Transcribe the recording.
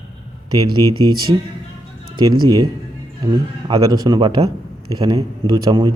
তেল দিয়ে দিয়েছি। তেল দিয়ে আমি আদা রসুন বাটা এখানে 2 চামচ।